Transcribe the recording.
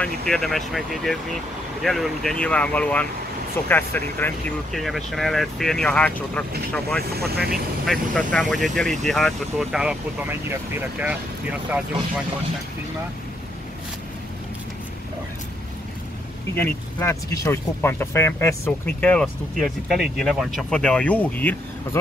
Annyit érdemes megjegyezni, hogy elől ugye nyilvánvalóan szokás szerint rendkívül kényelmesen el lehet férni, a hátsó traktussal baj szokott lenni. Megmutatnám, hogy egy eléggé hátratolt állapotban mennyire férek el én a 188 centimmel. Igen, itt látszik is, ahogy koppant a fejem, ezt szokni kell, azt tuti, ez itt eléggé le van csapva, de a jó hír az